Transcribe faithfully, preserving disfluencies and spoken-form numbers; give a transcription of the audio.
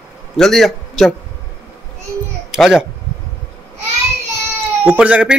जल्दी आ, चल आ जा, ऊपर जाके पी।